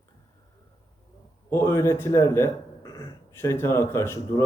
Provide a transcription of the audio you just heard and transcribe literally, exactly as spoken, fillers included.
O öğretilerle şeytana karşı.